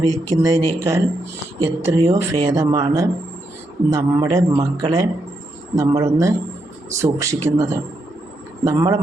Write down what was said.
ഇരിക്കുന്നതിനേക്കാൾ എത്രയോ ഭേദമാണ് നമ്മുടെ മക്കളെ നമ്മളൊന്ന് സൂക്ഷിക്കുന്നത്. നമ്മളെ.